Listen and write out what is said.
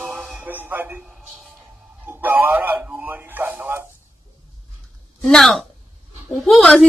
Gbèsè fàdé gbogbo àwọn aráàlú Mọ́ríkà náà wá. Now, who was it?